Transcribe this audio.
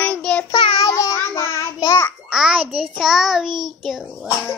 The fire, I the sorry.